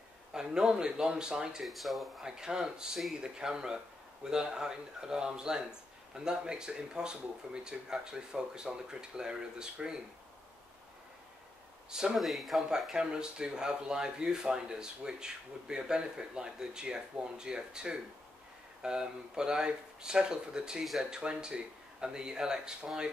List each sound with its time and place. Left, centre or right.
0.3 s speech: centre
1.6 s speech: centre
2.2 s speech: centre
11.9 s speech: centre
12.2 s speech: centre
12.9 s speech: centre